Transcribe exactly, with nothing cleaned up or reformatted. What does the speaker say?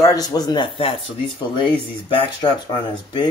Gar just wasn't that fat, so these fillets, these back straps aren't as big.